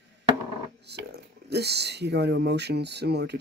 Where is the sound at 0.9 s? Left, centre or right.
Right.